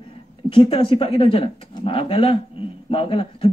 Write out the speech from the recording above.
Kita sifat kita macam mana? Maafkanlah. Maafkanlah. Tapi